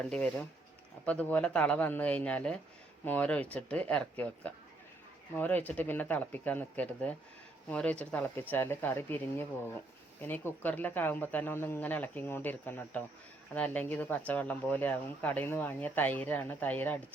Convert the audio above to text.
വരും. അപ്പോൾ അതുപോലെ തള വന്നു കഴിഞ്ഞാൽ മോരൊഴിച്ചിട്ട് ഇറക്കി വെക്കാം. മോരൊഴിച്ചിട്ട് പിന്നെ തിളപ്പിക്കാൻ നിൽക്കരുത്. മോരൊഴിച്ചിട്ട് തിളപ്പിച്ചാൽ കറി പിരിഞ്ഞ് പോകും. പിന്നെ ഈ കുക്കറിലൊക്കെ ആകുമ്പോൾ തന്നെ ഒന്ന് ഇങ്ങനെ ഇളക്കിക്കൊണ്ടിരിക്കണം കേട്ടോ. അതല്ലെങ്കിൽ ഇത് പച്ചവെള്ളം പോലെ ആകും. കടയിൽ നിന്ന് വാങ്ങിയ തൈരാണ്. തൈര് അടിച്ച്.